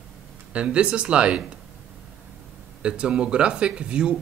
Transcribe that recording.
In this slide, a tomographic view